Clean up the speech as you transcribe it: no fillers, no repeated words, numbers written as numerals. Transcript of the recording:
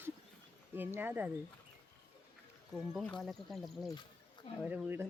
എന്നാതത് കൊമ്പും കോലൊക്കെ കണ്ടപ്പോഴേ അവരെ വീട്.